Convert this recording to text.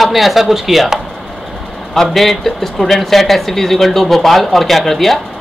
आपने ऐसा कुछ किया, update student set S city is equal to Bhopal, और क्या कर दिया?